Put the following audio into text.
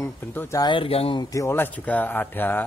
Bentuk cair yang dioles juga ada.